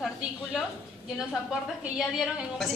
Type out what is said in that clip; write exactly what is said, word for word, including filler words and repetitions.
Artículos y en los aportes que ya dieron en un